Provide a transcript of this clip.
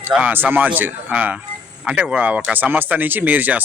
సమాజ్ అంటే ఒక సంస్థ నుంచి మీరు చేస్తారు.